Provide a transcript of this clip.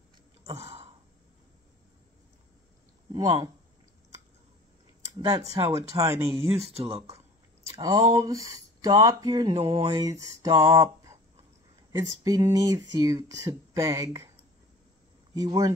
Ugh. Well, that's how a tiny used to look. Oh, stop your noise, stop. It's beneath you to beg. You weren't.